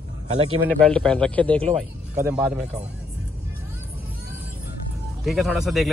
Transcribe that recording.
हालांकि मैंने बेल्ट पहन रखे, देख लो भाई, कदम बाद में कहूँ। ठीक है, थोड़ा सा देख।